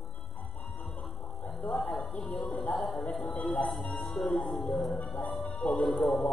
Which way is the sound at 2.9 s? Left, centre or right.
Centre.